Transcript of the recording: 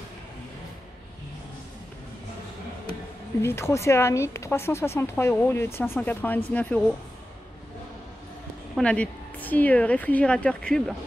Vitrocéramique, 363 € au lieu de 599 €. On a des petits réfrigérateurs cubes.